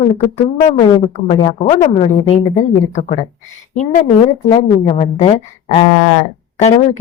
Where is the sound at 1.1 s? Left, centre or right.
Left.